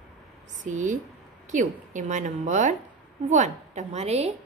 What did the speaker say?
CQ. એમાં number 1 તમારે.